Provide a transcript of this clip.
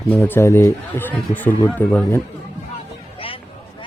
আপনারা চাইলে এসে গোসল করতে পারবেন।